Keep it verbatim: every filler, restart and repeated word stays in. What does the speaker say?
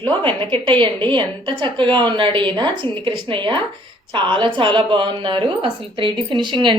లో వెన్నకిట్టయ్యండి. ఎంత చక్కగా ఉన్నాడు ఈయన చిన్ని కృష్ణయ్య, చాలా చాలా బాగున్నారు. అసలు three D finishing అండి.